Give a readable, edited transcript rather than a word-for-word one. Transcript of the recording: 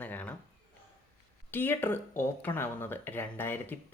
കാണാം. Theatre open ആവുന്നത് 2000.